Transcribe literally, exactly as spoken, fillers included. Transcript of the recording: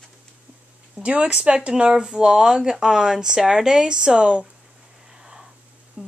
Do expect another vlog on Saturday, so.